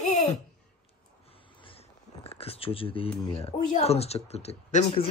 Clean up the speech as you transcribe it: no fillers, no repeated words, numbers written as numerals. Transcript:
Kız çocuğu değil mi ya? Uyuyor. Konuşacak duracak. Değil mi kızım?